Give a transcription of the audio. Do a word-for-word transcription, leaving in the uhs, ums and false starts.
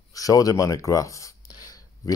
Show them on a graph. We